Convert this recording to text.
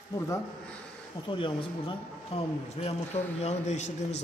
Buradan motor yağımızı buradan tamamlıyoruz. Veya motor yağını değiştirdiğimiz